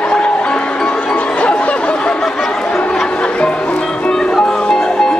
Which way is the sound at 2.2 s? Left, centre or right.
Centre.